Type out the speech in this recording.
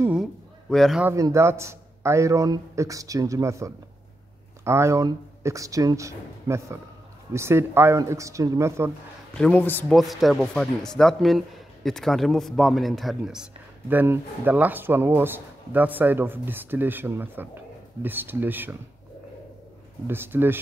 Two, we are having that ion exchange method. Ion exchange method. We said ion exchange method removes both type of hardness. That means it can remove permanent hardness. Then the last one was that side of distillation method. Distillation.